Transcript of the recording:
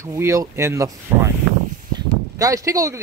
Wheel in the front. Guys, take a look at